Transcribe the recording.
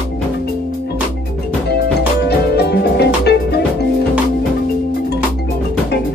(no speech)